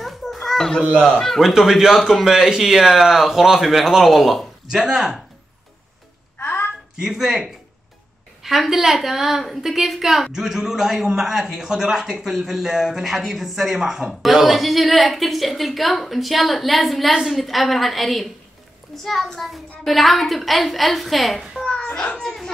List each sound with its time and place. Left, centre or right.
0.0 s children playing: centre
1.4 s a woman's voice: centre
6.3 s a sound: left
7.0 s a woman's voice: centre